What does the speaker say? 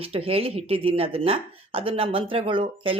ಇಷ್ಟು ಹೇಳಿ ಇಟ್ಟಿದ್ದೀನಿ. ಅದನ್ನು ಮಂತ್ರಗಳು.